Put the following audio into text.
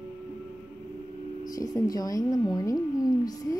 She's enjoying the morning music.